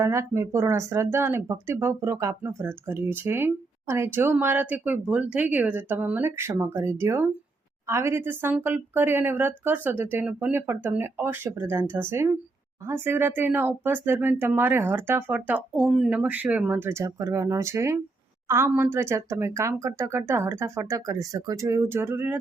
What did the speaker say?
ભોળાનાથ, મેં પૂર્ણ શ્રદ્ધા અને ભક્તિભાવપૂર્વક આપનું વ્રત કર્યું છે અને જો મારાથી કોઈ ભૂલ થઈ ગઈ હોય તો તમે મને ક્ષમા કરી દો. આવી રીતે સંકલ્પ કરી અને વ્રત કરશો તો તેનું પુણ્યફળ તમને અવશ્ય પ્રદાન થશે. મહાશિવરાત્રિના ઉપવાસ દરમિયાન તમારે હરતા ફરતા ઓમ નમઃ શિવાય મંત્ર જાપ કરવાનો છે. આ મંત્ર જાપ તમે કામ કરતાં કરતાં, હરતા ફરતા કરી શકો છો, એવું જરૂરી નથી.